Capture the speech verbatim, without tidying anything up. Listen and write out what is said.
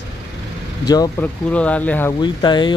Yo procuro darles agüita a ellos.